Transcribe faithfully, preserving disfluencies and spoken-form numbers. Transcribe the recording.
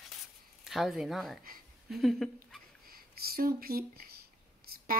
How is he not? Soon Pete's back.